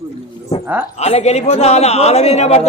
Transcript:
వాళ్ళకి వెళ్ళిపోతే వాళ్ళ మీద.